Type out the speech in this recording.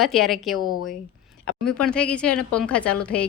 ત્યારે કેવો હોય. મમ્મી પણ થઈ ગઈ છે અને પંખા ચાલુ થઈ.